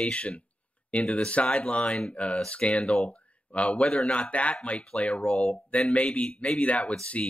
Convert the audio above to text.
Into the sideline scandal, whether or not that might play a role, then maybe that would see.